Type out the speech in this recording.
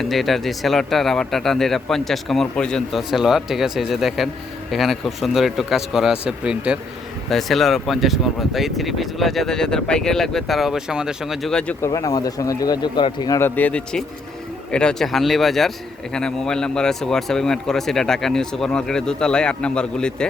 যে এটার যে সেলোয়ারটা, রাবারটা টান দিয়ে এটা 50 কোমর পর্যন্ত সেলোয়ার, ঠিক আছে। এই যে দেখেন এখানে খুব সুন্দর একটু কাজ করা আছে প্রিন্টের, তাই সেলোয়ারও 50 কোমর পর্যন্ত। এই থ্রি পিসগুলো যাদের যাদের পাইকারি লাগবে তারা অবশ্যই আমাদের সঙ্গে যোগাযোগ করবেন। আমাদের সঙ্গে যোগাযোগ করার ঠিকানাটা দিয়ে দিচ্ছি। এটা হচ্ছে হানলি বাজার, এখানে মোবাইল নাম্বার আছে, হোয়াটসঅ্যাপে ম্যাট করা আছে। এটা ঢাকা নিউ সুপার মার্কেটের দোতলায় 8 নম্বর গুলিতে।